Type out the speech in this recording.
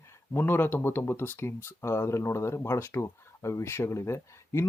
399 schemes ಅದರಲ್ಲಿ ನೋಡಿದರೆ ಬಹಳಷ್ಟು ವಿಷಯಗಳಿದೆ. ಇನ್ನು.